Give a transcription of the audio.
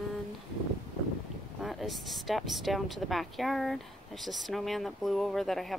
And that is the steps down to the backyard. There's a snowman that blew over that I haven't.